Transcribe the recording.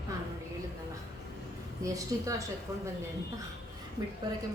ಹಾಂ, ನೋಡಿ, ಹೇಳಿದ್ನಲ್ಲ, ಎಷ್ಟಿತ್ತೋ ಅಷ್ಟು ಎತ್ಕೊಂಡು ಬಂದೆ ಅಂತ. ಬಿಟ್ಟು ಬರೋಕ್ಕೆ.